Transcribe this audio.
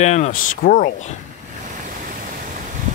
And a squirrel.